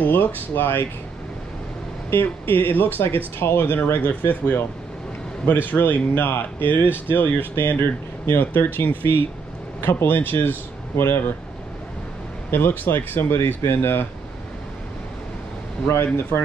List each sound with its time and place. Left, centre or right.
0.0 s speech: left
2.0 s speech: left
12.4 s speech: left
16.2 s speech: left